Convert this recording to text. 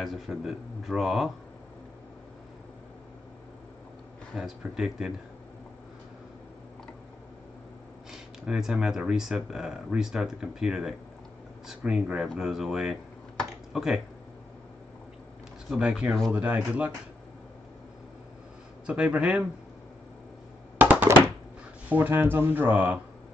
For the draw, as predicted. Anytime I have to restart the computer, that screen grab goes away. Okay, let's go back here and roll the die. Good luck. What's up, Abraham? 4 times on the draw.